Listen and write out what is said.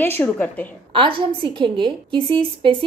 शुरू करते हैं। आज हम सीखेंगे किसी स्पेसिफिक